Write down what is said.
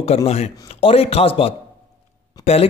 करना है। और एक खास बात, पहले।